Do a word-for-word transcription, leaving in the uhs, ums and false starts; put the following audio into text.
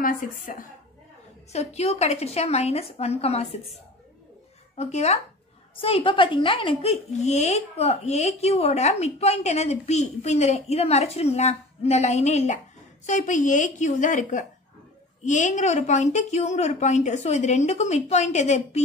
Six. So Q கிடச்சிருச்சா? Minus one comma six, ஓகேவா? So இப்போ பார்த்தீங்கன்னா எனக்கு ஏ ஏக்யூவோட மிட் பாயிண்ட் என்னது? பி. இப்போ இந்த இதை மறைச்சிருங்களா, இந்த லைனே இல்லை. ஸோ இப்போ ஏ கியூ தான் இருக்குது. ஏங்கிற ஒரு பாயிண்ட்டு, கியூங்கிற ஒரு பாயிண்ட். ஸோ இது ரெண்டுக்கும் மிட் பாயிண்ட் எது? பி.